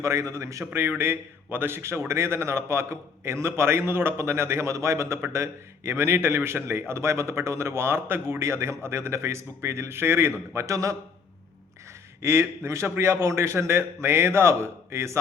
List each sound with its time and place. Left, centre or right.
0.0 s a man's voice: right
0.6 s a man's voice: right
12.2 s a man's voice: right